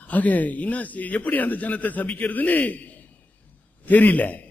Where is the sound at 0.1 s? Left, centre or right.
Left.